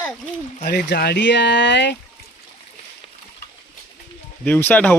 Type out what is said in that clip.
अरे जाडी आहे. दिवसा.